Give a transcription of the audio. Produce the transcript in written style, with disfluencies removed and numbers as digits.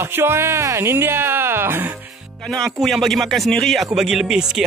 Syok kan? Ini dia. Kerana aku yang bagi makan sendiri, aku bagi lebih sikit.